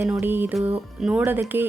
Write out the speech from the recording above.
ನೋಡಿ, ಇದು ನೋಡೋದಕ್ಕೆ.